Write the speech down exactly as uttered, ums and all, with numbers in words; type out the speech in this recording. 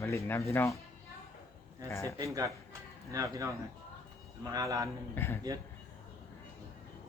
มาหลินน้ำพี่น้อง เสร็จเป็นกัดนะพี่น้องนะ มาหาร้านเดี๋ยว